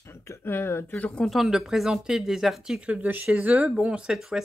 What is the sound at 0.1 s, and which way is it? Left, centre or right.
Speech, left.